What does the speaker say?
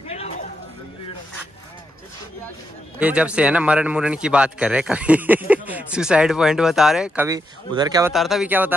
ये जब से है ना मरण मुरण की बात कर रहे हैं, कभी सुसाइड पॉइंट बता रहे, कभी उधर क्या बता रहा था, अभी क्या बता।